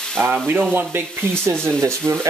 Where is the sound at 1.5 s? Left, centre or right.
Right.